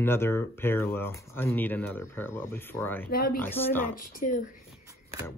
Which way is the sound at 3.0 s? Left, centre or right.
Left.